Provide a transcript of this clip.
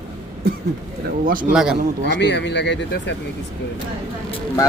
এটা ওয়াশ লাগান। আমি লাগাই দিতেছি, আপনি কিছু করেন।